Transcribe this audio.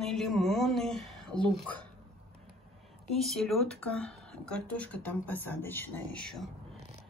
Лимоны, лук. И селедка, картошка там посадочная еще.